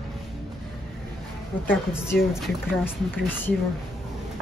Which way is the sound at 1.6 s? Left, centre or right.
Centre.